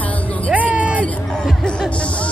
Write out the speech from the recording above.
Yay!